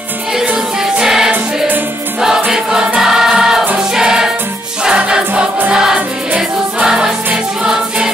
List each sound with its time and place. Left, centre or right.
1.0 s music: centre
2.5 s music: centre
3.0 s choir: centre
4.8 s music: centre